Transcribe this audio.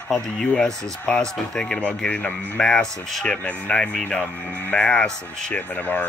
How the U.S. is possibly thinking about getting a massive shipment, and I mean a massive shipment of